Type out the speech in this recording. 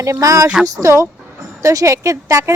মানে মা অসুস্থ, তো তাকে।